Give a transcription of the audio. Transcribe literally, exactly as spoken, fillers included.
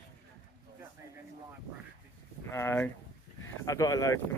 Don't need any wire brushes. No. I got a load from